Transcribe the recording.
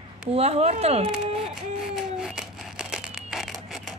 Buah wortel.